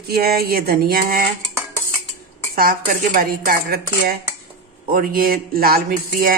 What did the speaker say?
है, ये धनिया है, साफ करके बारीक काट रखी है, और ये लाल मिर्ची है।